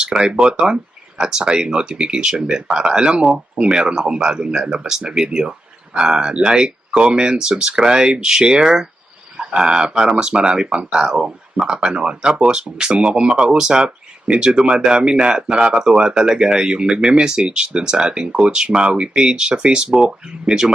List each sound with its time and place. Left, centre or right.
0.0 s speech: centre